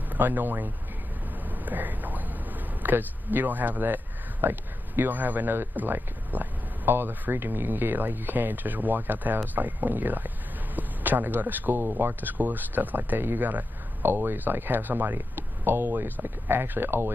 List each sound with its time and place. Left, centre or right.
0.1 s speech: right
1.7 s speech: right